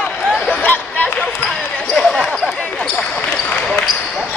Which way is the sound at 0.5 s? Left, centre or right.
Left.